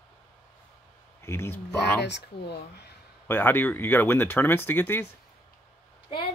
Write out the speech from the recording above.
Hades Bomb. That is cool. Wait, how do you got to win the tournaments to get these?